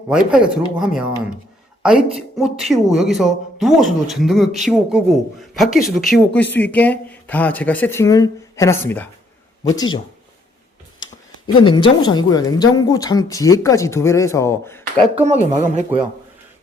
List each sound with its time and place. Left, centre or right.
0.1 s speech: centre
11.6 s speech: centre
15.1 s speech: right